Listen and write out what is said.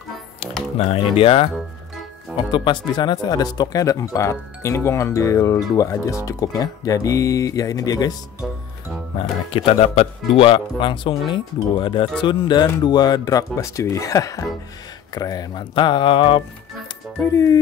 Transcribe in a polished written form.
Nah, ini dia. Waktu pas di sana sih ada stoknya ada 4. Ini gue ngambil 2 aja secukupnya. Jadi ya ini dia guys. Nah, kita dapat 2 langsung nih, 2 Datsun dan 2 Drag Bus cuy. Keren, mantap. Widih.